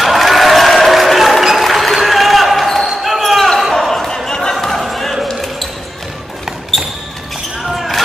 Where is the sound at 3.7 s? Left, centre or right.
Centre.